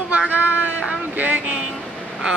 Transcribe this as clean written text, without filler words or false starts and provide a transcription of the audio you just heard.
Oh my god, I'm gagging.